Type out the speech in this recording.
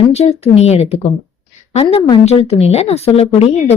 மஞ்சள் துணியை எடுத்துக்கோங்க. அந்த மஞ்சள் துணியில நான் சொல்லக்கூடிய இந்த